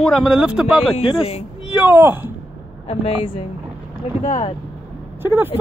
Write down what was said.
I'm going to lift above it. Get us. Yo! Amazing. Look at that. Check the